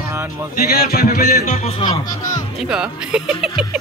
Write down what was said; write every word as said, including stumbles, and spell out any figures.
Ticket pai phai bai to kosom. Iko.